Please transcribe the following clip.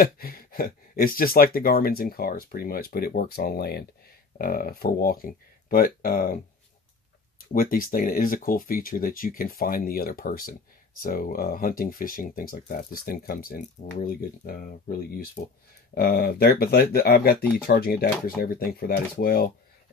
It's just like the Garmin's in cars pretty much, but it works on land for walking. But with these things, it is a cool feature that you can find the other person. So hunting, fishing, things like that. This thing comes in really good, really useful. I've got the charging adapters and everything for that as well.